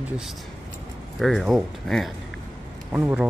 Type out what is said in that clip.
Just very old, man. Wonder what all.